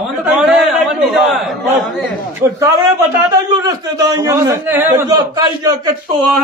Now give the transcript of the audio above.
हम तो पाड़े, हम नहीं जाए। और सामने बता दो जो रिश्तेदारियों में कि जो कल जो कित्तो।